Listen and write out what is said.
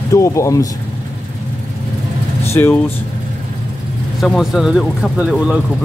Door bottoms, sills. Someone's done a couple of little local.